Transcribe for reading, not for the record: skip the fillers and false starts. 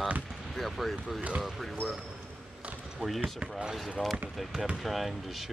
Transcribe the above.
I think I played pretty well. Were you surprised at all that they kept trying to shoot?